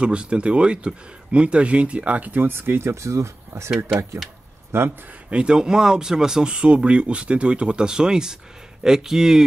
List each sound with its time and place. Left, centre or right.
0.0 s speech: right
2.3 s speech: right
3.7 s speech: centre
4.7 s speech: right
5.3 s speech: right